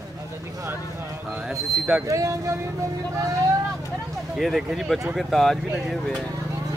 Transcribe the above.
हाँ, ऐसे सीधा करें। ये देखें जी, बच्चों के ताज भी लगे हुए हैं।